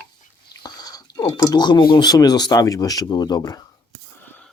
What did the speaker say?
No, poduchy mogłem w sumie zostawić, bo jeszcze były dobre.